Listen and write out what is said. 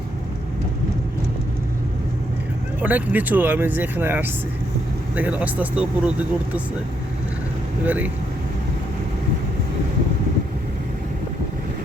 অনেক নিচু আমি যেখানে আসছি, দেখেন আস্তে আস্তে উপরের দিকে উঠতেছে গাড়ি।